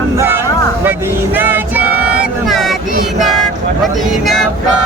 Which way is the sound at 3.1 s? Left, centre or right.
Centre.